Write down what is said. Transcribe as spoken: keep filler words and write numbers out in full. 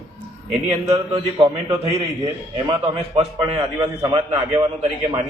એની અંદર તો જે કોમેન્ટો થઈ રહી છે એમાં તો અમે સ્પષ્ટપણે આદિવાસી સમાજના આગેવાનો તરીકે માનીએ.